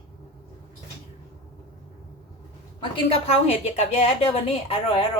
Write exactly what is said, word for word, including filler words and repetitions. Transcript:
มากินกะเพราเห็ดกับยายแอดเด้อวันนี้อร่อยอร่อย.